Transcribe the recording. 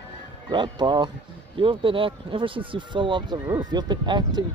Grandpa, you have been acting ever since you fell off the roof. You have been acting